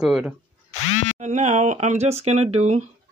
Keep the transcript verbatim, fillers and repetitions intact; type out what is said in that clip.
Good. And now I'm just gonna do